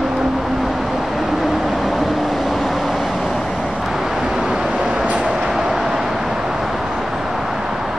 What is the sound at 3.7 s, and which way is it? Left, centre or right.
Vehicle, centre.